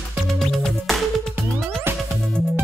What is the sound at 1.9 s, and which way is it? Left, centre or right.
Music, right.